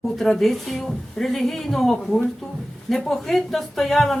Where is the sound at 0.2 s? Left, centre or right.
Centre.